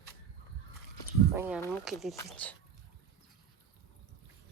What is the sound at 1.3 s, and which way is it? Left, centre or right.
Speech, centre.